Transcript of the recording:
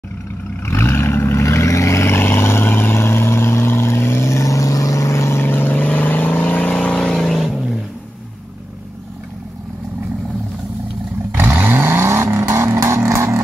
(no speech)